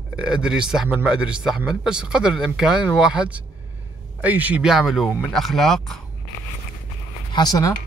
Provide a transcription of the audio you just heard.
قدر يستحمل ما قدر يستحمل، بس قدر الإمكان الواحد أي شيء بيعمله من أخلاق حسنة.